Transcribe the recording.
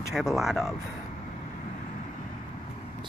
Travel Art of.